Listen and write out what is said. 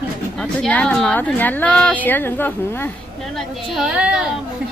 Ở tôi nhà là mà tôi nhà lo xía đừng có hứng à.